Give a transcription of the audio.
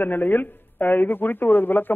நிலையில் இது குறித்து ஒரு விளக்கம்.